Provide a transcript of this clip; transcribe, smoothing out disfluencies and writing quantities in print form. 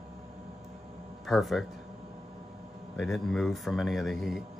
Perfect. They didn't move from any of the heat.